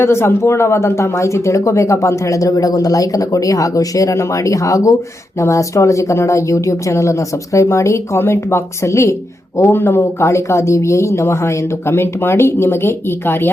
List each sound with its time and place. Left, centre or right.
0.0 s speech: left